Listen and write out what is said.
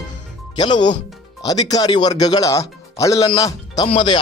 ಕೆಲವು ಅಧಿಕಾರಿ ವರ್ಗಗಳ ಅಳಲನ್ನ ತಮ್ಮದೇ.